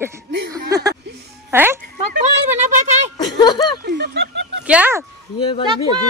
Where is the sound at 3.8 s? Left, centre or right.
Right.